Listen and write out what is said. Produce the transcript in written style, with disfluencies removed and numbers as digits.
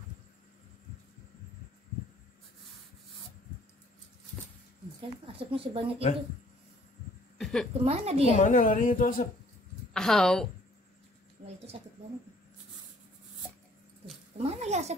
Kan asapnya sebanyak itu. Kemana dia? Kemana larinya itu asap? Au. Nah, itu sakit banget. Tuh, kemana ya asap?